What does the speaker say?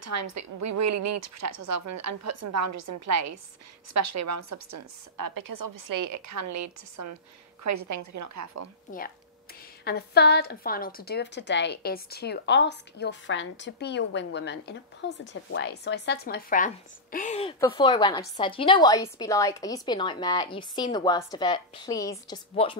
Times that we really need to protect ourselves and put some boundaries in place, especially around substance, because obviously it can lead to some crazy things if you're not careful. Yeah. And the third and final to do of today is to ask your friend to be your wingwoman in a positive way. So I said to my friend before I went, I just said, you know what I used to be like? I used to be a nightmare. You've seen the worst of it. Please just watch